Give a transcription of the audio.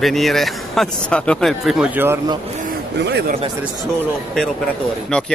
Venire al salone il primo giorno. Meno male che dovrebbe essere solo per operatori. No, chi